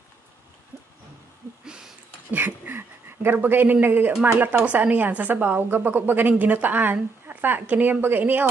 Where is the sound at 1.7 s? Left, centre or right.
Centre.